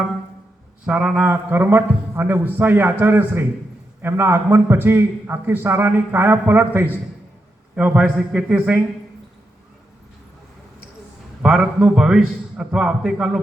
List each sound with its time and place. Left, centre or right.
0.9 s a man's voice: centre
1.2 s a man's voice: right
11.4 s a man's voice: centre